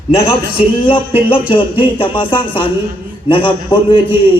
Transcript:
นะครับศิลปินรับเชิญที่จะมาสร้างสรรค์นะครับบนเวที